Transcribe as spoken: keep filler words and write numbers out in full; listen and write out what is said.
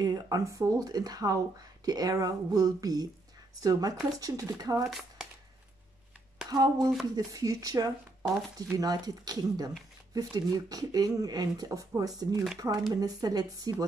uh, unfold and how the era will be. So my question to the cards: how will be the future of the United Kingdom with the new king and of course the new prime minister? Let's see what